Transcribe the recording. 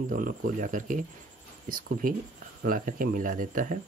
दोनों को जा करके इसको भी ला करके मिला देता है।